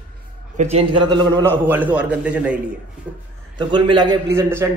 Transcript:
फिर चेंज करा तो लोगों ने बोला वो वाले तो और गंदे जो नहीं लिए। तो कुल मिला के प्लीज अंडरस्टैंड।